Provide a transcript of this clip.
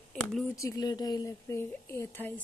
A blue chiclet electric A Thai.